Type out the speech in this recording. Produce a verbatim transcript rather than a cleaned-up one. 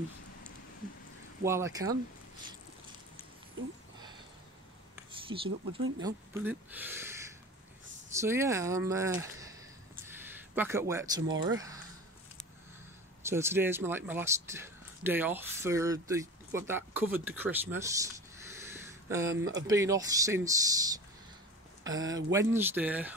While I can. Ooh, fizzing up my drink now, brilliant. So yeah, I'm uh, back at work tomorrow. So today's my like my last day off for the what that covered the Christmas. Um, I've been off since uh, Wednesday.